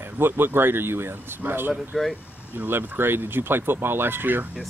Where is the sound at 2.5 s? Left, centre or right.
Right.